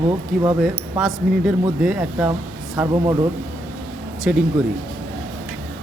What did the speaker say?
কিভাবে 5 মিনিটের মধ্যে একটা servo motor setting করি।